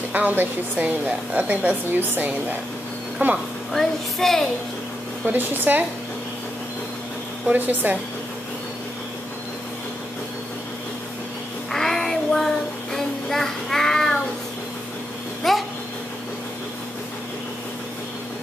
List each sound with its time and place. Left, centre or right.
0.1 s a woman's voice: right
3.7 s child singing: centre
5.2 s speech: right
7.5 s speech: right
11.7 s child singing: centre
15.4 s babbling: centre